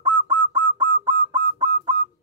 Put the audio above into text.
(no speech)